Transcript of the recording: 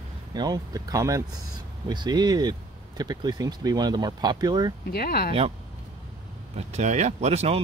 You know, the comments we see, it typically seems to be one of the more popular. Yeah. Yep. But yeah, let us know in